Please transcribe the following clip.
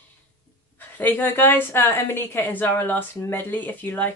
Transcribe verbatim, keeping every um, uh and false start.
There you go, guys. Uh, M N E K and Zara Larsson medley. If you like.